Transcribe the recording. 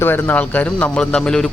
വരുന്ന ആൾക്കാരും നമ്മളും തമ്മിലൊരു.